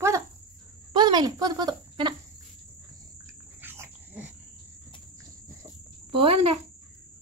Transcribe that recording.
போதும் போதும் மயிலு, போதும் போதும், வேணாம், போதும்டா.